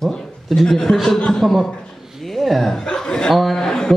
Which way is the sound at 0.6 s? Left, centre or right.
Centre.